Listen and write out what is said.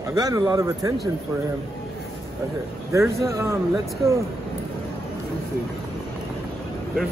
I've gotten a lot of attention for him. Right here. There's a, let's go. Let me see. There's